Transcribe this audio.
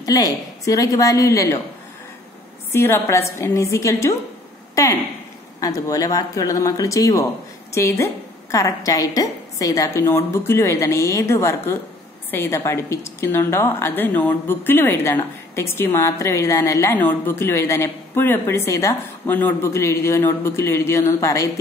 അല്ലേ? സീറോയ്ക്ക് വാല്യൂ ഇല്ലല്ലോ. 0 plus 10 is equal to 10. അതുപോലെ ബാക്കിയുള്ളത് മക്കൾ ചെയ്യുവോ? ചെയ്ത് കറക്റ്റായിട്ട് ചെയ്താക്കി നോട്ട്ബുക്കിലും എഴുതണം. ഏത് വർക്ക് ചെയ്ത പഠിപ്പിക്കുന്നുണ്ടോ അത് നോട്ട്ബുക്കിലും എഴുതണം. ടെക്സ്റ്റിൽ മാത്രം എഴുതാനല്ല, നോട്ട്ബുക്കിലും എഴുതാൻ. എപ്പോഴും എപ്പോഴും ചെയ്ത നോട്ട്ബുക്കിൽ എഴുതിയോ നോട്ട്ബുക്കിൽ എഴുതിയോ എന്നൊന്നും പറയത്തില്ല.